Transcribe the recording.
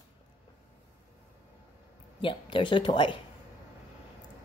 Yep, there's her toy.